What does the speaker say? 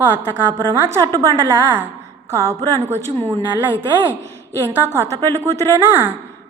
కొత్త కాపురమా చట్టుబండలా? కాపురానికి వచ్చి 3 నెలలైతే ఇంకా కొత్త పెళ్లి కూతురేనా?